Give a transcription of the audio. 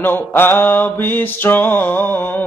Know I'll be strong.